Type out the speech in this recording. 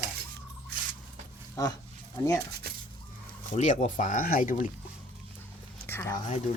อ่ะอันเนี้ย เขาเรียกว่าฝาไฮดรอลิก ค่ะ ฝาไฮดรอ